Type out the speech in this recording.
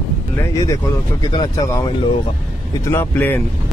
ये देखो दोस्तों कितना अच्छा गाँव है इन लोगों का, इतना प्लेन।